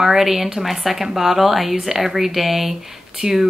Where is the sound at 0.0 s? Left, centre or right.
Centre.